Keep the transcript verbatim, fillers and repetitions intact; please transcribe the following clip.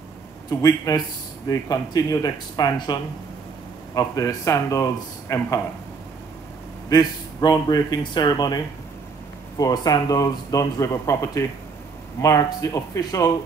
To witness the continued expansion of the Sandals empire. This groundbreaking ceremony for Sandals Dunn's River property marks the official